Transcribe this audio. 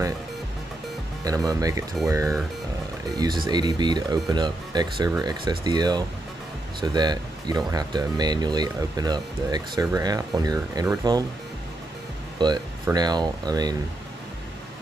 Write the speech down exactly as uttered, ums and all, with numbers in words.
It, and I'm gonna make it to where uh, it uses A D B to open up X Server X S D L so that you don't have to manually open up the X Server app on your Android phone. But for now, I mean,